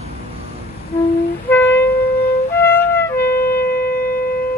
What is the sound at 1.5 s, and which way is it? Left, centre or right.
Wind instrument, centre.